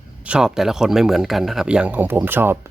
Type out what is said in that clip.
ชอบแต่ละคนไม่เหมือนกันนะครับ อย่างของผมชอบ